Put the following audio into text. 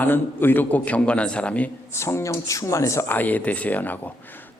많은 의롭고 경건한 사람이 성령 충만해서 아이에 대해서 예언하고.